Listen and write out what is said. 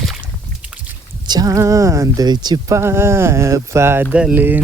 चांद छुपा बादल.